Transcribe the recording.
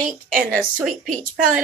And the Sweet Peach palette.